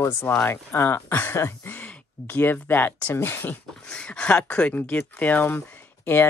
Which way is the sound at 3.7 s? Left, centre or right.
Centre.